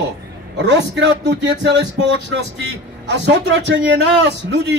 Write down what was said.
Rozkradnutie celej spoločnosti a zotročenie nás, ľudí.